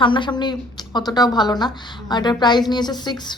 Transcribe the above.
সামনাসামনি অতটাও ভালো না। আর এটার প্রাইস নিয়েছে 6।